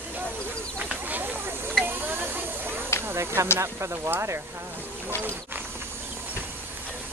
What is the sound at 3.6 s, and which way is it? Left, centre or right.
Speech, right.